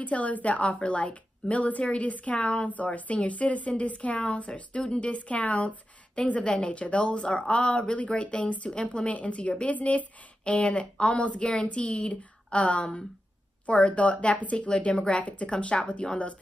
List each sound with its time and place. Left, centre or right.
0.0 s speech: left
10.4 s speech: left
11.3 s a woman's voice: left
11.7 s speech: left
14.4 s speech: left
15.0 s speech: left
15.2 s speech: left
15.7 s a woman's voice: left